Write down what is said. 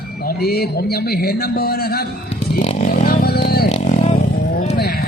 ตอนนี้ผมยังไม่เห็น number นะครับสีเขียวนำมาเลย โอ้โหแหม่